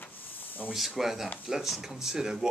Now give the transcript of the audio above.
And we square that. Let's consider what